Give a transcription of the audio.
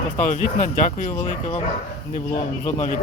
Поставив вікна, дякую велике вам. Не було жодного вікна.